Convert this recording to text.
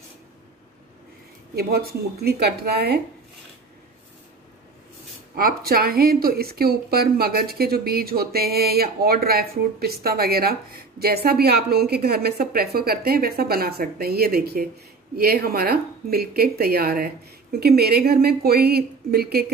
ये बहुत smoothly cut रहा है। आप चाहें तो इसके ऊपर मगज के जो बीज होते हैं या और ड्राई फ्रूट, पिस्ता वगैरह, जैसा भी आप लोगों के घर में सब प्रेफर करते हैं वैसा बना सकते हैं। ये देखिए, ये हमारा मिल्क केक तैयार है। क्योंकि मेरे घर में कोई मिल्क केक के